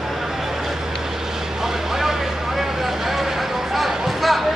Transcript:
Abi ayağa geçin, ayağa biraz, ayağa hadi orta, orta.